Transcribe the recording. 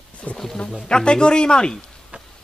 Trochu problém. Kategorii malý.